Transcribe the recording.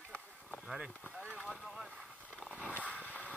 Allez. Allez, on va.